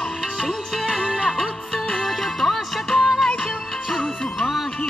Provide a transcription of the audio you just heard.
心情若有厝，就大声歌来唱，唱出欢喜。